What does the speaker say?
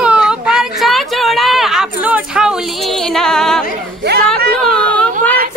पर्छ जोडा आफ्नो ठाउँ लिन सक्नु।